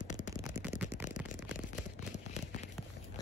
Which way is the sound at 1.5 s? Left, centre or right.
Left.